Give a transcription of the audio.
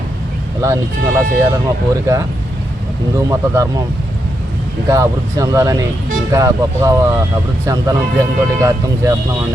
ఇలా నిత్యం ఇలా చేయాలని మా కోరిక. హిందూ మత ధర్మం ఇంకా అభివృద్ధి చెందాలని, ఇంకా గొప్పగా అభివృద్ధి చెందాలని ఉద్దేశంతో ఈ కార్యక్రమం చేస్తున్నామండి.